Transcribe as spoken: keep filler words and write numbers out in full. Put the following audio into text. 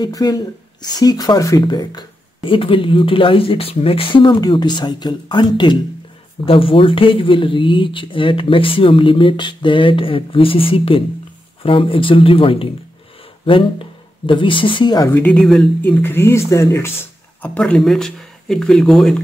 It will seek for feedback. It will utilize its maximum duty cycle until the voltage will reach at maximum limit that at V C C pin from auxiliary winding. When the V C C or V D D will increase than its upper limit, it will go in.